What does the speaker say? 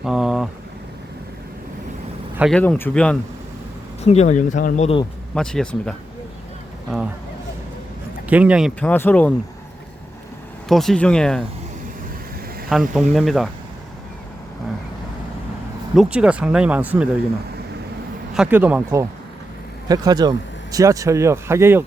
하계동 주변 풍경을 영상을 모두 마치겠습니다. 굉장히 평화스러운 도시 중에 한 동네입니다. 녹지가 상당히 많습니다. 여기는 학교도 많고 백화점, 지하철역, 하계역.